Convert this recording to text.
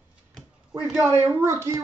We've got a rookie